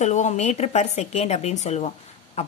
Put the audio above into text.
சொல்லுவோம்? Metre per second அப்படின்னு சொல்லுவோம்.